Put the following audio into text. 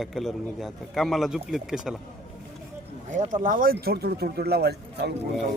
Colour मध्ये आता कामाला झुपलेत कशाला? नाही, आता लावायचं थोडं थोडं थोडं थोडं लावायचं चालू करून चालू.